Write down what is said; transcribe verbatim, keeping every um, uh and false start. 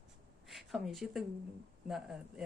Amici, na,